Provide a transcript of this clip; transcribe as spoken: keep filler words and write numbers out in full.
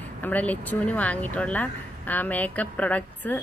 നമ്മുടെ ലച്ചുവിന് വാങ്ങിയിട്ടുള്ള makeup products.